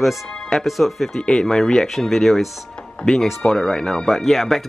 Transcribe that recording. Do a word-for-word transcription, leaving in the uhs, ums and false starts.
Episode fifty-eight, my reaction video is being exported right now. But yeah, back to